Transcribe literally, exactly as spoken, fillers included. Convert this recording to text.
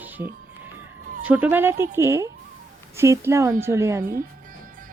ছোটোবেলা থেকে চেতলা অঞ্চলে আমি।